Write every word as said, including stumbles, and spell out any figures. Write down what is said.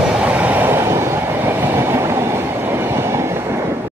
(no speech)